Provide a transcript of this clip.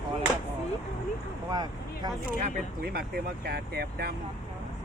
พอแล้วครับพอ เพราะว่าข้างเป็นปุ๋ยหมักเติมอากาศแกบดำ